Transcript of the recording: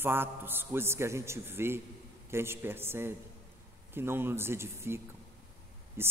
Fatos, coisas que a gente vê, que a gente percebe, que não nos edificam. E